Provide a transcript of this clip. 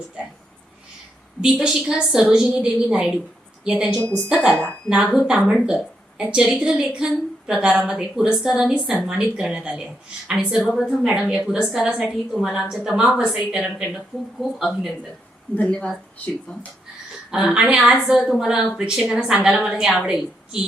आहे. दीपशिखा सरोजिनी देवी नायडू या त्यांच्या पुस्तकाला नागो ताम्हणकर या चरित्रलेखन प्रकारामध्ये पुरस्काराने सन्मानित करण्यात आले आहे. आणि सर्वप्रथम मॅडम, या पुरस्कारासाठी तुम्हाला आमच्या तमाम वसईकरांकडनं खूप खूप अभिनंदन. धन्यवाद शिल्पा. आणि आज तुम्हाला प्रेक्षकांना सांगायला मला हे आवडेल की